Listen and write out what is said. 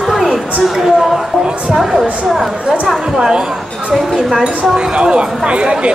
队之歌，桥友社合唱团全体男生为我们大家演。